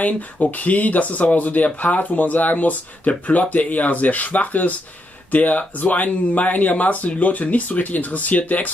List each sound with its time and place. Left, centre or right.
0.0 s speech: left